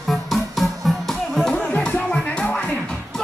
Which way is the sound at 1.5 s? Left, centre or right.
Centre.